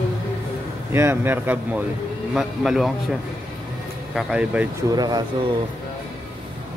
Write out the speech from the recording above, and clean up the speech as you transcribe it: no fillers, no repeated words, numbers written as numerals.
Yeah, Mirqab Mall. Maluwang siya. Kakaiba itsura kaso.